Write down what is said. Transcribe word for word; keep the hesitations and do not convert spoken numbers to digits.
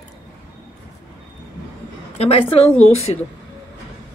É mais translúcido.